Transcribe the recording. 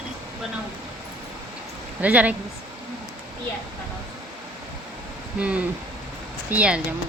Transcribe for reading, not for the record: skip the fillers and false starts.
બનાવું. રજા રાખી. તૈયાર. તૈયાર જમવું.